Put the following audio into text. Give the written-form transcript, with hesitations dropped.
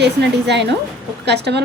చేసిన డిజైను ఒక కస్టమర్.